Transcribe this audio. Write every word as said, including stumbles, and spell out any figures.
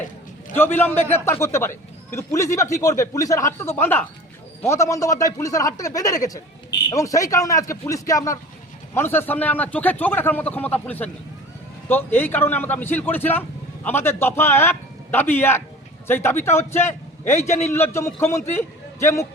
যে অবিলম্বে গ্রেপ্তার করতে পারে, কিন্তু পুলিশই বা কী করবে? পুলিশের হাতটা তো বাঁধা। মমতা বন্দ্যোপাধ্যায় পুলিশের হাতটাকে বেঁধে রেখেছেন এবং সেই কারণে আজকে পুলিশকে আপনার মানুষের সামনে আপনার চোখে চোখ রাখার মতো ক্ষমতা পুলিশের নেই। তো এই কারণে আমরা মিছিল করেছিলাম। আমাদের দফা এক, দাবি এক। সেই দাবিটা হচ্ছে এই যে নির্লজ্জ মুখ্যমন্ত্রী, যে মুখ্য।